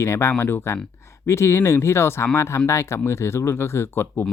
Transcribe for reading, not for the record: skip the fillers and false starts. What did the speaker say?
ไหนบ้างมาดูกัน วิธีที่ 1 ที่เราสามารถทำได้กับมือถือทุกรุ่นก็คือกดปุ่ม